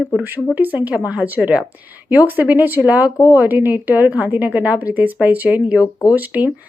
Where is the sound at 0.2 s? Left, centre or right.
Right.